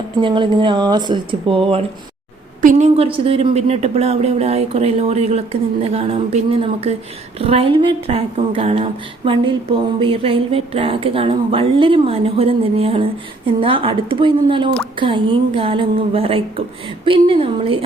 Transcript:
ഞങ്ങളിങ്ങനെ ആസ്വദിച്ച് പോവാണ്. പിന്നെയും കുറച്ച് ദൂരം പിന്നിട്ടപ്പോൾ അവിടെ അവിടെ ആയി കുറേ ലോറികളൊക്കെ നിന്ന് കാണാം. പിന്നെ നമുക്ക് റെയിൽവേ ട്രാക്കും കാണാം. വണ്ടിയിൽ പോകുമ്പോൾ ഈ റെയിൽവേ ട്രാക്ക് കാണാൻ വളരെ മനോഹരം തന്നെയാണ്. എന്നാൽ അടുത്ത് പോയി നിന്നാലോ കൈയും കാലും അങ്ങ് വിറയ്ക്കും. പിന്നെ നമ്മൾ